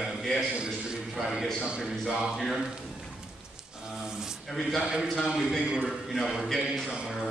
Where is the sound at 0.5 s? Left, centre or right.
Centre.